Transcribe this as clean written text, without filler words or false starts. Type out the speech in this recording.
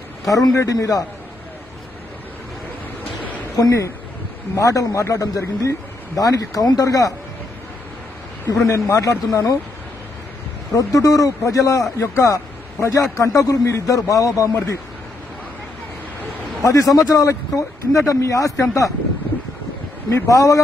తరుణ్ రెడ్డి మీద కొన్ని మాటలు మాట్లాడడం జరిగింది. దానికి కౌంటర్గా ఇప్పుడు నేను మాట్లాడుతున్నాను. ప్రొద్దుటూరు ప్రజల యొక్క ప్రజా కంటకులు మీరిద్దరు బావా బామ్మర్ది. 10 సంవత్సరాల కిందట మీ ఆస్తి అంతా మీ బావగా.